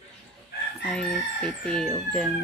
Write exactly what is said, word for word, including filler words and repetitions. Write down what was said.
I pity of them.